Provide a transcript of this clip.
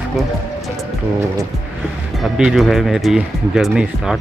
को। तो अभी जो है मेरी जर्नी स्टार्ट।